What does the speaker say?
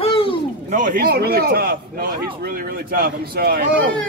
No, he's really tough. No, he's really, really tough. I'm sorry.